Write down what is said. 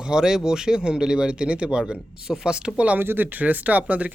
ঘরে বসে হোম ডেলিভারিতে নিতে পারবেন। So first of all আমি যদি ড্রেসটা আপনাদেরকে